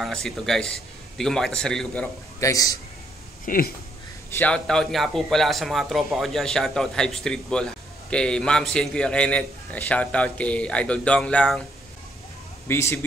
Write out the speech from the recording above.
Angas dito, guys. Hindi ko makita sarili ko pero guys. Shoutout nga po pala sa mga tropa ko dyan. Shoutout Hype Street Ball. Kay Mamsi and Kuya Kenneth. Shoutout kay Idol Dong Lang. BCB.